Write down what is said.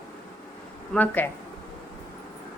मग काय.